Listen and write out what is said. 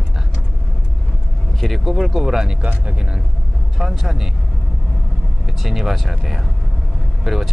길이 꾸불꾸불하니까 여기는 천천히 진입하셔야 돼요. 그리고.